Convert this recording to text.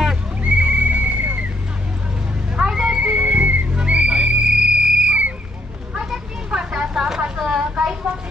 Haideți din partea asta, că aici.